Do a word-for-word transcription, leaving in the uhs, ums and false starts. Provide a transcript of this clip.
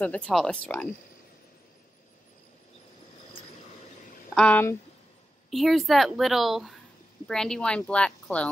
The tallest one. Um, here's that little Brandywine Black clone.